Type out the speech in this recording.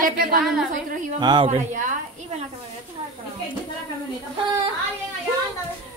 Es que cuando nosotros íbamos para allá, iba en la camioneta. Es que aquí está la camioneta. Ah, bien, allá anda.